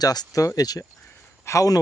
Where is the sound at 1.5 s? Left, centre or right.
Left.